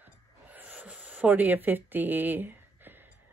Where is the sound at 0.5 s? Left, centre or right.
Right.